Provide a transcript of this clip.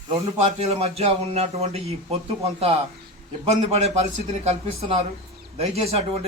రెండు పార్టీల మధ్య ఉన్నటువంటి ఈ పొత్తు కొంత ఇబ్బంది పడే పరిస్థితిని కల్పిస్తున్నారు. దయచేసి అటువంటి